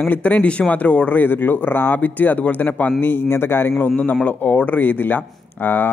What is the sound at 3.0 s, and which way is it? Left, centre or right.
A man's voice, left.